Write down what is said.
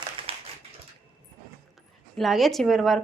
ఇలాగే చివరి వరకు.